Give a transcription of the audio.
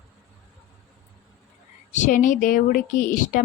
శని దేవుడికి ఇష్టం.